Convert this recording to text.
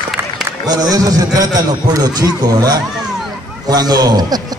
Bueno, de eso se tratan los pueblos chicos, ¿verdad? Cuando